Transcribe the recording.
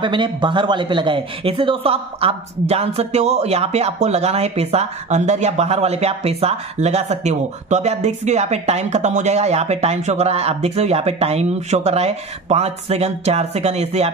पे मैंने बाहर वाले पे लगाया है। ऐसे दोस्तों आप जान सकते हो यहाँ पे आपको लगाना है पैसा, अंदर या बाहर वाले पे आप पैसा लगा सकते हो। तो अभी आप देख सकते हो यहाँ पे टाइम खत्म हो जाएगा, यहाँ पे टाइम शो कर रहा है, आप देख सकते हो यहाँ पे टाइम शो कर रहा है 5 सेकंड 4 सेकंड ऐसे यहाँ।